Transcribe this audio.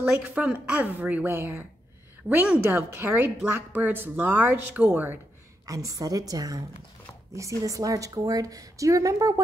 Lake from everywhere. Ringdove carried Blackbird's large gourd and set it down. You see this large gourd? Do you remember what